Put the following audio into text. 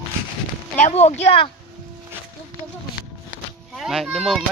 Đã buộc chưa? Này, đưa mồm.